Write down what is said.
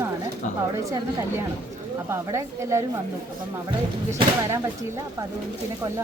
ആണ്. അപ്പോൾ അവിടെ വെച്ചായിരുന്നു കല്യാണം. അപ്പോൾ അവിടെ എല്ലാവരും വന്നു. അപ്പം അവിടെ മുകേഷ് വരാൻ പറ്റിയില്ല. അപ്പോൾ അതുകൊണ്ട് പിന്നെ കൊല്ലം.